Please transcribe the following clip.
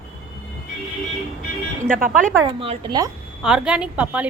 இந்த பப்பாளி பழம் மால்ட்டில் ஆர்கானிக் பப்பாளி.